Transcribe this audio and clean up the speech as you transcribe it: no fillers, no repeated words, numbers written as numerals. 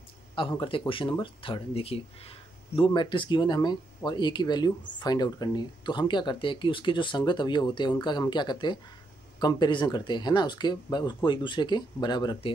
अब हम करते हैं question number third. देखिए दो मैट्रिक्स गिवन है हमें और ए की value find out करनी है। तो हम क्या करते हैं कि उसके जो संगत अवयव होते हैं उनका हम क्या करते हैं, कंपैरिजन करते हैं, है ना, उसको एक दूसरे के बराबर रखते हैं।